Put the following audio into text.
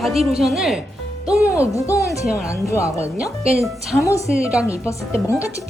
바디로션을 너무 무거운 제형을 안 좋아하거든요. 그러니까 잠옷이랑 입었을 때 뭔가.